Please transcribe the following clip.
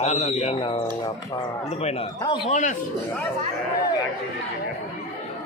அவங்க அப்பா இந்த பையனா?